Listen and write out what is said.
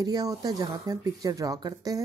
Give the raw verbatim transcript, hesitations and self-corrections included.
Area होता है जहाँ पे हम पिक्चर ड्रॉ करते हैं।